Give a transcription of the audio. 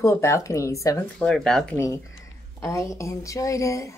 Cool balcony, 7th floor balcony. I enjoyed it.